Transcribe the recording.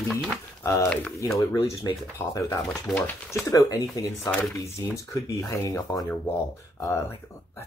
Lead. You know, it really just makes it pop out that much more. Just about anything inside of these zines could be hanging up on your wall. Like,